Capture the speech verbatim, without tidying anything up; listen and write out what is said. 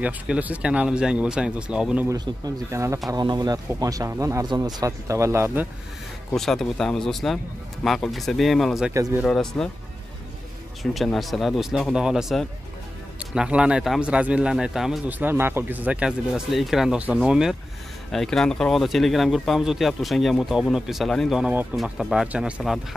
Xush kelibsiz. Kanalimizga yangi bo'lsangiz, do'stlar, obuna bo'lishni unutmang. Bizning kanalda Farg'ona viloyati Qo'qon shahridan arzon va sifatli tovarlarni ko'rsatib o'tamiz, do'stlar. Ma'qul kelsa bemalol zakaz beraverasizlar. Shuncha narsalar, do'stlar, xudo xolasa narxlarni aytamiz, razmerlarni aytamiz, do'stlar. Ma'qul kelsa zakazni berasizlar. Ekranda do'stlar nomer, ekranda qirg'oqda Telegram gruppamiz o'tyapti. O'shanga ham o'tib obuna bo'lib qo'ysalaring, dona va optim narxda barcha narsalarni.